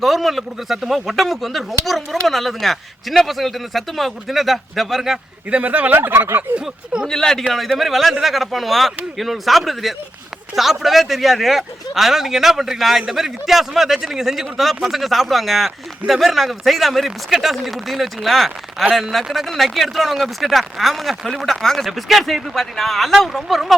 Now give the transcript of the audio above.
கவர்மெண்ட்ல கொடுக்குற சத்து மாவு உடம்புக்கு வந்து ரொம்ப ரொம்ப ரொம்ப நல்லதுங்க. சின்ன பசங்கள்ட்ட இந்த சத்து மாவு கொடுத்தீங்கன்னா இதை பாருங்க, இதே மாதிரி தான் விளாண்டு கிடக்கும். மூஞ்செல்லாம் அடிக்கிறானோ, இதே மாதிரி விளாண்டு தான் கிடப்பானுவான். என்னோட சாப்பிட தெரியாது, சாப்பிடவே தெரியாது. அதனால நீங்க என்ன பண்றீங்கன்னா, இந்த மாதிரி வித்தியாசமா ஏதாச்சும் நீங்க செஞ்சு கொடுத்தா தான் பசங்க சாப்பிடுவாங்க. இந்த மாதிரி நாங்க செய்யற மாதிரி பிஸ்கட்டா செஞ்சு கொடுத்தீங்கன்னு வச்சுங்களேன், அட நக்கு நக்குன்னு நக்கி எடுத்துருவாங்க பிஸ்கட்டா. ஆமாங்க, சொல்லிவிட்டா வாங்க. பிஸ்கட் செய்யறது பாத்தீங்கன்னா அளவு ரொம்ப ரொம்ப.